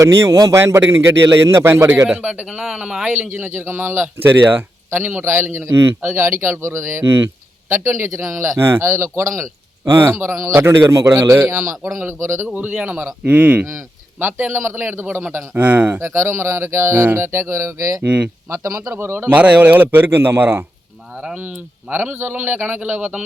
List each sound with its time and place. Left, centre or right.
0.0 s speech: right
0.6 s speech: right
2.0 s a man's voice: centre
3.1 s a man's voice: right
12.5 s a man's voice: right
16.0 s speech: right
18.0 s a man's voice: centre
18.5 s speech: right
18.9 s a man's voice: right
21.2 s a man's voice: centre